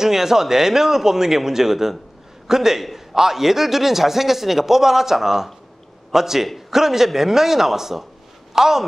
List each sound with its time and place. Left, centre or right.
0.0 s a man's voice: centre
2.8 s a man's voice: centre